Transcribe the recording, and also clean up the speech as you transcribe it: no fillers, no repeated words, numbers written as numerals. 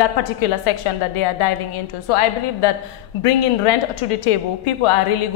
That particular section that they are diving into. So I believe that bringing rent to the table, people are really